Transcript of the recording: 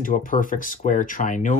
Into a perfect square trinomial.